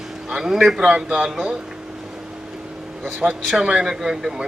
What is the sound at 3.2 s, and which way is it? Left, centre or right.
Speech, right.